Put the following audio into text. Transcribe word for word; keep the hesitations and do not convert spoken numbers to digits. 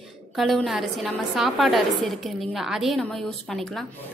கழுவுன அரிசி, நம்ம சாப்பாடு அரிசி இருக்குது இல்லைங்களா, அதையே நம்ம யூஸ் பண்ணிக்கலாம்.